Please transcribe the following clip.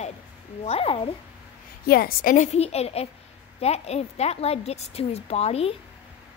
Lead? Yes, and if that lead gets to his body,